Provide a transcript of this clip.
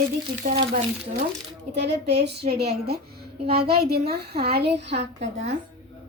ಇದಕ್ಕೆ ಈ ಥರ ಬಂತು. ಈ ಥರ ಪೇಸ್ಟ್ ರೆಡಿಯಾಗಿದೆ. ಇವಾಗ ಇದನ್ನು ಹಾಲಿಗೆ ಹಾಕೋದ.